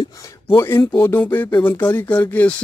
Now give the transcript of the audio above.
वो इन पौधों पे पैबंदकारी करके।